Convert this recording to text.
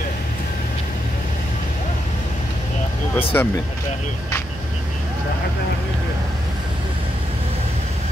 بس همي.